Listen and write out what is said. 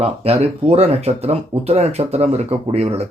யாரு? பூர நட்சத்திரம் உத்தர நட்சத்திரம் இருக்கக்கூடியவர்களுக்கு.